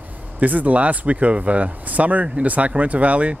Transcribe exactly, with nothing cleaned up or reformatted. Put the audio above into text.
This is the last week of uh, summer in the Sacramento Valley.